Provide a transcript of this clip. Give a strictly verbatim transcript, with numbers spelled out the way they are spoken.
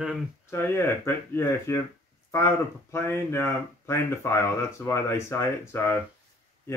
So yeah, but yeah, if you fail to plan, um, plan to fail. That's the way they say it. So.